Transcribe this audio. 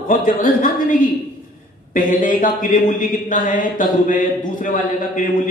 बहुत जरूरत है ध्यान देने की। पहले का क्रय मूल्य कितना है? 10 रुपए। दूसरे वाले का क्रय मूल्य।